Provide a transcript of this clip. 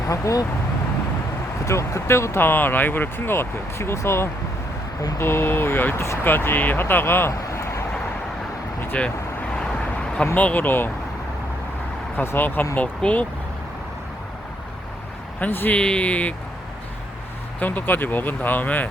하고 그죠? 그때부터 아마 라이브를 킨 것 같아요. 키고서 공부 12시까지 하다가 이제 밥 먹으러 가서 밥 먹고 1시 정도까지 먹은 다음에.